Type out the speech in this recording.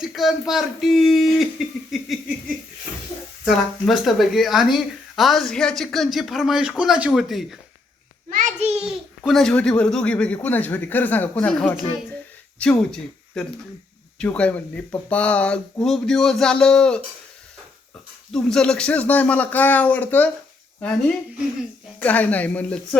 Chicken party. चला मस्तपैकी. आणि आज ह्या चिकनची फरमाईश कोणाची होती? माझी. कुणाची होती बरं? दोघीपैकी कुणाची होती? खरं सांगा, कुणाला खाऊ वाटले? चिवची. तर चिव काय म्हणली, पप्पा खूप दिवस झालं तुमचं लक्षच नाही मला काय आवडतं आणि काय नाही. म्हणलं चल.